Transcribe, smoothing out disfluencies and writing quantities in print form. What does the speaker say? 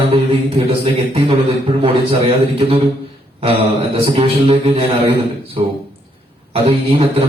തീയതി തിയേറ്റേഴ്സിലേക്ക് എത്തി എന്നുള്ളത് ഇപ്പോഴും ഓഡിയൻസ് അറിയാതിരിക്കുന്ന ഒരു എന്താ സിറ്റുവേഷനിലേക്ക് ഞാൻ അറിയുന്നുണ്ട്. സോ അത് ഇനിയും എത്തണം.